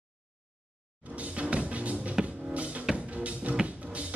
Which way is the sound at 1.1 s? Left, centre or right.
Right.